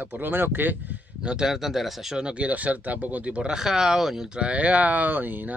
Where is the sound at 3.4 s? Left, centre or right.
Centre; by 5.5 s right.